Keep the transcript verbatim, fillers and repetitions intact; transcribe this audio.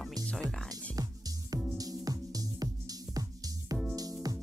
面所有嘅眼屎。